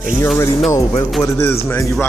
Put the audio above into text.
And you already know what it is, man. You rock.